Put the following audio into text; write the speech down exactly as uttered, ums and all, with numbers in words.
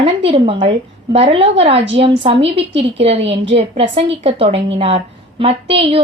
மனந்திரும்புங்கள், பரலோக ராஜ்யம் சமீபித்திருக்கிறது என்று பிரசங்கிக்கத் தொடங்கினார். மத்தேயு.